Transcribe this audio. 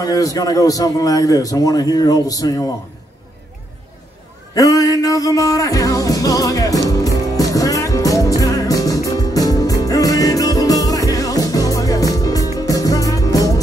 Is gonna go something like this. I want to hear you all to sing along. You ain't nothing but a hound dog, crying all time. You ain't nothing but a hound dog, crying all